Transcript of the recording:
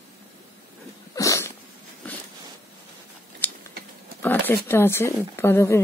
পাঁচেরটা আছে উৎপাদকে।